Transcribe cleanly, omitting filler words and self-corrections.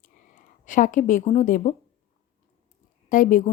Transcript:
শাকে বেগুনও দেব, তাই বেগুন।